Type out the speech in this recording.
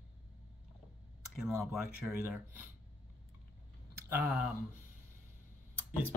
Getting a lot of black cherry there. It's